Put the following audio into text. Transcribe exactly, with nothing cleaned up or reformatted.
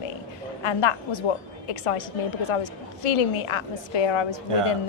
Me. And that was what excited me, because I was feeling the atmosphere, I was Yeah. within.